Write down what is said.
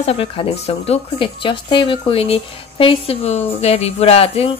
따라잡을 가능성도 크겠죠. 스테이블 코인이 페이스북의 리브라 등